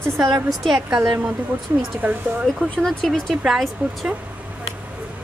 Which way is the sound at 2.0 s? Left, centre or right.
Right.